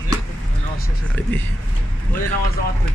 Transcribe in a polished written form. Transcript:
حبيبي.